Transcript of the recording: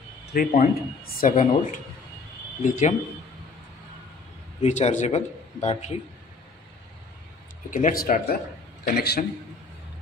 3.7 volt lithium rechargeable battery. Okay, let's start the connection.